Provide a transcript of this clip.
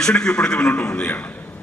കീഴ്പ്പെടുത്തി മുന്നോട്ട് പോവുകയാണ്.